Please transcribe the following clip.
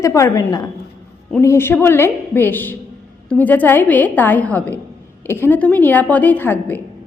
পারবেন না। উনি হেসে বললেন, বেশ, তুমি যা চাইবে তাই হবে, এখানে তুমি নিরাপদেই থাকবে।